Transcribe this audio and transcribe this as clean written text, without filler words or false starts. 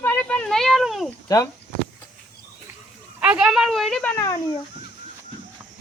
પાડી પણ નહીં આલું હું. ચમ? આ અમારું ઓયડી બનાવવાની છે.